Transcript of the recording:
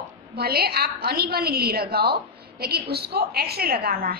भले आप अनइवनली लगाओ, लेकिन उसको ऐसे लगाना।